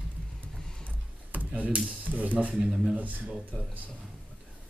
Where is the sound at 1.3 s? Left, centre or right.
Right.